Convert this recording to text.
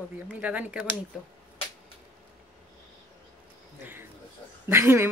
Obvio. Mira, Dani, qué bonito. Dani me